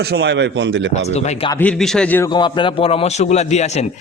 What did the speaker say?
সময় ভাই ফোন দিলে পাবে। তো ভাই গাভীর বিষয়ে যেরকম আপনারা পরামর্শগুলো দিয়ে আসেন,